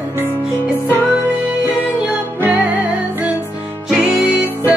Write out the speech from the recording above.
It's only in your presence, Jesus.